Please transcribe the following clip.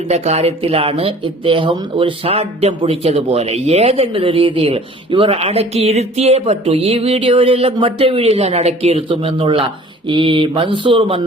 കാര്യത്തിലാണ് ഇദ്ദേഹം ഒരു ഷാഢ്യം പിടിച്ചതുപോലെ ഏതെങ്കിലും രീതിയിൽ ഇവർ അടക്കിയിരുത്തിയേ പറ്റൂ, ഈ വീഡിയോയിലെല്ലാം മറ്റേ വീഡിയോ ഞാൻ അടക്കിയിരുത്തും എന്നുള്ള ഈ മൻസൂർ.